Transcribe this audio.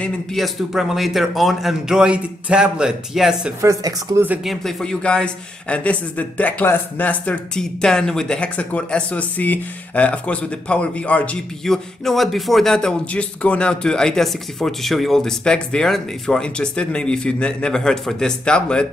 Gaming PS2 Premulator on Android tablet. Yes, first exclusive gameplay for you guys, and this is the Teclast Master T10 with the hexacore SoC, of course with the PowerVR GPU. You know what, before that I will just go now to AIDA64 to show you all the specs there, if you are interested, maybe if you never heard for this tablet.